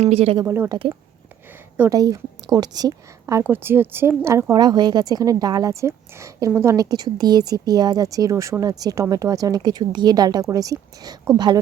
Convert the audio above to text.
চিংড়ি যেটাকে বলে ওটাকে, তো ওটাই করছি। আর করছি হচ্ছে, আর করা হয়ে গেছে, এখানে ডাল আছে, এর মধ্যে অনেক কিছু দিয়েছি, পেঁয়াজ আছে, রসুন আছে, টমেটো আছে, অনেক কিছু দিয়ে ডালটা করেছি, খুব ভালো।